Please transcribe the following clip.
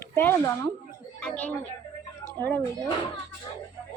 പേരെന്താണ്? എവിടെ വീട്?